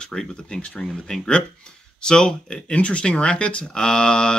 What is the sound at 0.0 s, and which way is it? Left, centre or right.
Speech, centre.